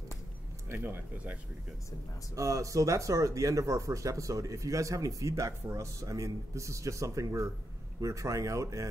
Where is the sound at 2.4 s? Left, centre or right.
Right.